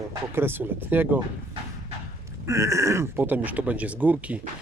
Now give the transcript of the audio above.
okresu letniego. Potem już to będzie z górki.